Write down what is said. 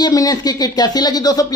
ये मिनियंस की किट कैसी लगी दोस्तों?